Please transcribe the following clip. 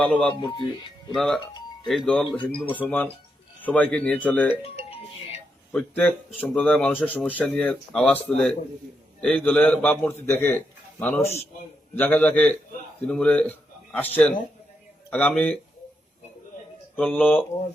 ভালো ভাবমূর্তি। ওনারা এই দল হিন্দু মুসলমান সবাইকে নিয়ে চলে, প্রত্যেক সম্প্রদায়ের মানুষের সমস্যা নিয়ে আওয়াজ তুলে। এই দলের ভাবমূর্তি দেখে মানুষ যাকে যাকে তৃণমূলে আসছেন। আগামী 16।